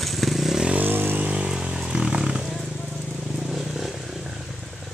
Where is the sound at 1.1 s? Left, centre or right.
Right.